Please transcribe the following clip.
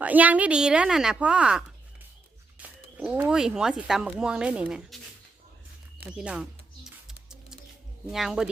ย่างดีๆแล้วนั่นน่ะพ่อ อุ้ยหัวสิตำบักม่วงได้นี่แม่ พี่น้อง ย่างบ่ด